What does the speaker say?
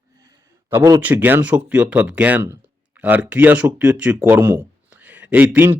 তারপর হচ্ছে জ্ঞান শক্তি অর্থাৎ জ্ঞান, আর ক্রিয়া শক্তি হচ্ছে কর্ম। এই তিন।